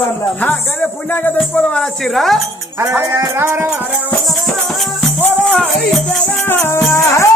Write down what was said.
గదే పుణ్యంగా దొరికిపోదాం అని వచ్చిర్రా? అరే రామ రామ రామ.